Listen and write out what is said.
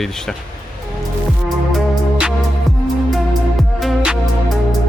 Hayırlı işler.